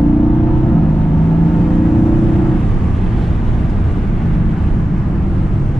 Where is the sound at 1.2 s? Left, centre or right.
Centre.